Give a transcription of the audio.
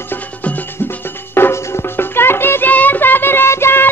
Cut जे सबरे।